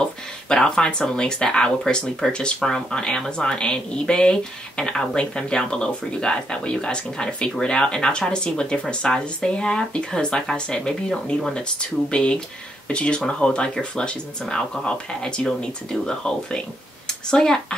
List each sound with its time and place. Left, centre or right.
0.5 s speech: centre
12.1 s speech: left
17.3 s speech: centre